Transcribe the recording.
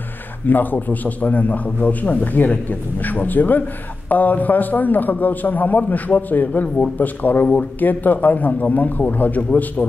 նախորդ ռուսաստանյան նախագահությունը, այնտեղ երեք կետ է նշված եղել։ Հայաստանի նախագահության համար նշված է եղել որպես կարևոր կետը այն հանգամանքը, որ հաջողվեց։